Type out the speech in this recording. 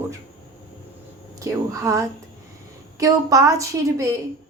কেউ হাত কেউ পা ছিঁড়বে।